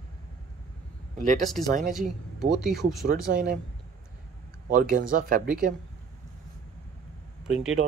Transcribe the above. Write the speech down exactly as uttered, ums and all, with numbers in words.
Latest design है जी, बहुत ही खूबसूरत डिज़ाइन है और गेंजा फैब्रिक है, प्रिंटेड।